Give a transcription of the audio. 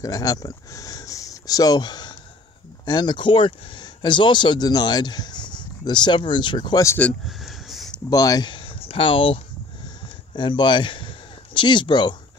Going to happen. So, and the court has also denied the severance requested by Powell and by Chesebro.